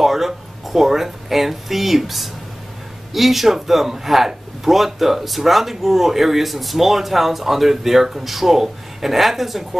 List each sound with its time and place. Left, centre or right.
0.0 s speech: centre